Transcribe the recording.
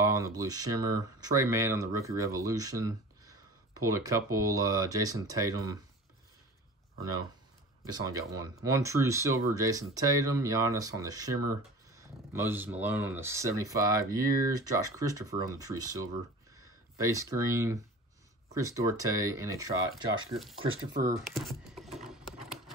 On the Blue Shimmer. Tre Mann on the Rookie Revolution. Pulled a couple Jayson Tatum. Or no, I guess I only got one. One True Silver, Jayson Tatum. Giannis on the Shimmer. Moses Malone on the 75 years. Josh Christopher on the True Silver. Base Green. Chris Duarte and a Josh Christopher.